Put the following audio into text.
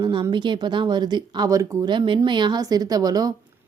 நம்பிக்கை இப்பதான் வருது. அவர் கூற மென்மையாக சிரித்தவளோ.